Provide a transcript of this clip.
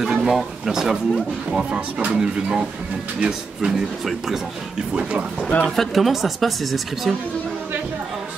Événement, merci à vous. On va faire un super bon événement. Donc yes, venez, soyez présents. Il faut être là. En fait, comment ça se passe, les inscriptions?